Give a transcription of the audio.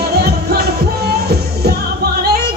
Ever come to play.